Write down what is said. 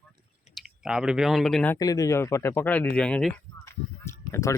આપણી ભેહોન બધી નાખી લીધી છે, હવે પટ્ટે પકડાઈ દીધી અહીંયાથી. થોડી.